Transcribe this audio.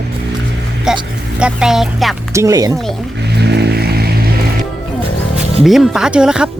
กระแตกับ จิ้งเหลน เหลน บีมป๋าเจอแล้วครับ